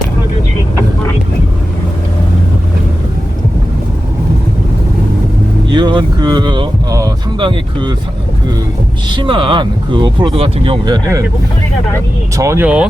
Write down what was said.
오프로드 주행 방법이 이런 상당히 심한 그 오프로드 같은 경우에는 목소리가 많이 전혀.